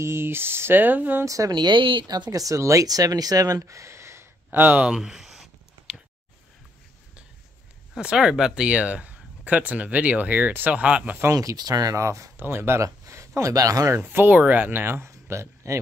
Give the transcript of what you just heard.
77, 78. I think it's the late 77. I'm sorry about the cuts in the video here. It's so hot my phone keeps turning off. It's only about 104 right now. But anyway.